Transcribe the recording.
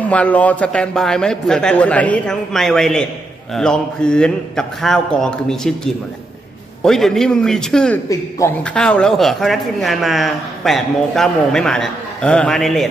มารอ standby ไหมเผื่อตัวไหน ตอนนี้ทั้งไมค์ wireless รองพื้นกับข้าวกองคือมีชื่อกรีนหมดแล้ว โอ้ยเดี๋ยวนี้มึงมีชื่อติดกล่องข้าวแล้วเหรอ เขานัดทีมงานมา8 โมง9 โมงไม่มาแล้วผมมาใน late.